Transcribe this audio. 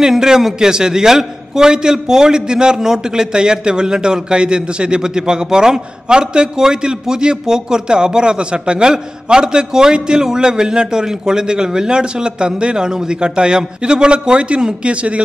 இன்றைய முக்கிய செய்திகள். குவைத்தில் போலி தினார் நோட்டுகளை தயாரித்த வெளிநாட்டவர் கைது, இந்த செய்தியை பற்றி பார்க்க போறோம். அடுத்து குவைத்தில் புதிய போக்குவரத்து அபராத சட்டங்கள். அடுத்து குவைத்தில் உள்ள வெளிநாட்டவரின் குழந்தைகள் வெளிநாடு செல்ல தந்தையின் அனுமதி கட்டாயம். இதுபோல குவைத்தின் முக்கிய செய்திகள்.